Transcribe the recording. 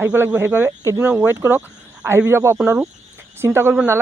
আহিব লাগিব। সেইবাবে কেইদিনমান ৱেইট কৰক, আহি যাব আপোনাৰো, চিন্তা কৰিব নালাগে।